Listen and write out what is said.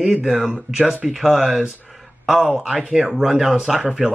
Need them just because, oh, I can't run down a soccer field.